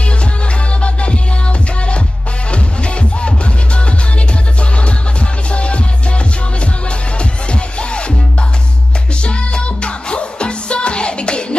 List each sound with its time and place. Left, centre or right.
2.5 s music: left
5.5 s music: left
9.2 s music: left